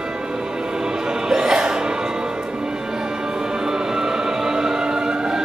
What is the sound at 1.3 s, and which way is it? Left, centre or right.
Music, centre.